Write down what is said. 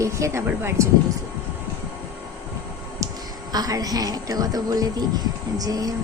দেখে তারপর বাড়ি চলে গেছিলাম। আর হ্যাঁ, একটা কথা বলে দিই যে।